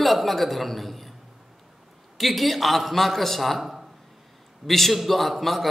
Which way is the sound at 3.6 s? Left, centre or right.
Centre.